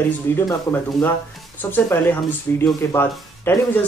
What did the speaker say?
इस वीडियो में आपको मैं दूंगा। सबसे पहले हम इस वीडियो के बाद टेलीविजन।